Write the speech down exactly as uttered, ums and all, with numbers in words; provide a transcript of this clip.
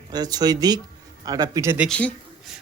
ছই দিক আর একটা পিঠে দেখি।